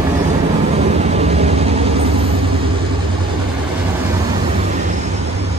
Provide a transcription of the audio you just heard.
(no speech)